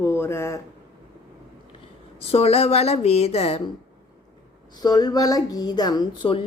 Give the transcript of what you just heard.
ஓரர். சொலவல வேதம் சொல்வல கீதம்.